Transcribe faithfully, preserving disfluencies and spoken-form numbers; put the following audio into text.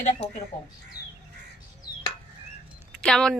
দেখো কিরকম। কেমন।